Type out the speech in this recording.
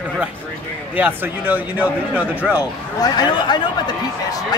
Right. Yeah. So you know the drill. Well, I know about the Pete Mish. I